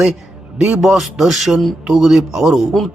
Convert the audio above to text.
D boss Darshan Thoogudeep ಅವರು.